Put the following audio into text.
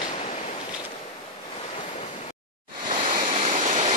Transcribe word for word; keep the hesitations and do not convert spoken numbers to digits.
(no speech)